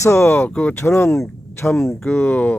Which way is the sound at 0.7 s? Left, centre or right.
Left.